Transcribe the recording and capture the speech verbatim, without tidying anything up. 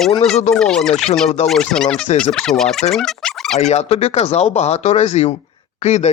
Незадоволена, що не вдалося нам все зіпсувати. А я тобі казав багато разів. Кидай.